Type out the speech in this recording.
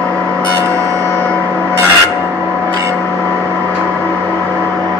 (no speech)